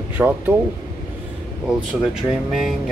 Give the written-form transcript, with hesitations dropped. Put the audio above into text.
Throttle, also the trimming.